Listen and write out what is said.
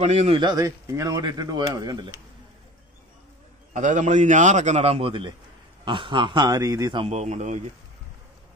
പണിയൊന്നുമില്ല. അതെ, ഇങ്ങനെ അങ്ങോട്ട് ഇട്ടിട്ട് പോയാൽ മതി. കണ്ടില്ലേ? അതായത് നമ്മൾ ഈ ഞാറൊക്കെ നടാൻ പോകത്തില്ലേ, ആ രീതി സംഭവം കൊണ്ട് നോക്കി.